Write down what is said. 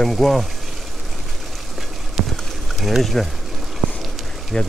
Mgła. Nieźle.